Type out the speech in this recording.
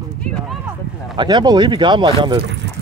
I can't believe you got him like on the.